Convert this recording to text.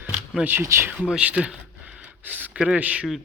Значить, бачите, скрещують.